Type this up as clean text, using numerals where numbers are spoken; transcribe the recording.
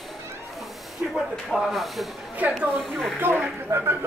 She went to climb up, said, "Get on, you are gone." And then